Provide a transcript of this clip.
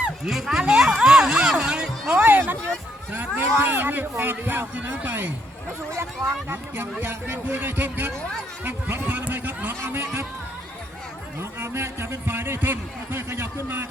หลุดขึ้นมาเบอร์5ไว้ โอ้ยมันหยุด สาดบอลยาวลูกออกข้างสนามไป ไม่สูอยากกองกัน น้องเกียมจะเป็นผู้ได้ทุ่มครับต้องขอประทานอภัยครับน้องอาแมะครับ น้องอาแมะจะเป็นฝ่ายได้ทุ่มค่อยๆขยับขึ้นมา